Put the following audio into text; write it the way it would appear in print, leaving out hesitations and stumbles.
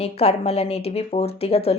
నీ కర్మలనేటివి పూర్తిగా.